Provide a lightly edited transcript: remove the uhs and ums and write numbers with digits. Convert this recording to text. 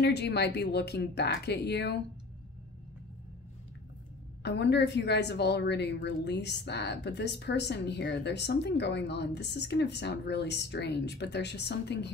Energy might be looking back at you. I wonder if you guys have already released that, but this person here, there's something going on. This is going to sound really strange, but there's just something here.